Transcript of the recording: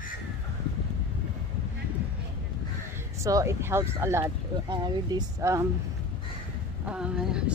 So it helps a lot with this.